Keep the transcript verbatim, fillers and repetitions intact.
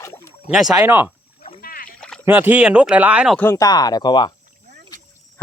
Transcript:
ใหญ่ไสเนาะ เนื้อที่อันรกหลายๆเนาะเครื่องตาได้เขาว่า